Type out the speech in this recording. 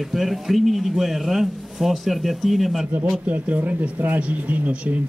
Per crimini di guerra, Fosse Ardeatine, Marzabotto e altre orrende stragi di innocenti.